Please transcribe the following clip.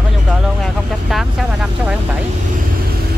Có nhu cầu luôn nha, 088 635 6707.